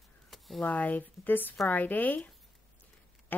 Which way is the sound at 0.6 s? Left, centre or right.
Left.